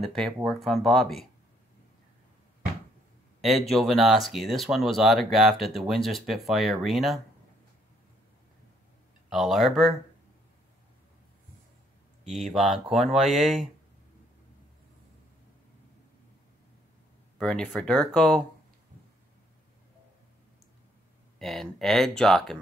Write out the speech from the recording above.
The paperwork from Bobby. Ed Jovanovski. This one was autographed at the Windsor Spitfire Arena. Al Arbour. Yvon Cournoyer. Bernie Federko. And Ed Giacomin.